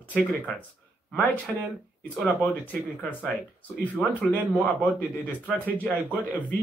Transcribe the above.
Technicals. My channel is all about the technical side. So if you want to learn more about the strategy, I got a video.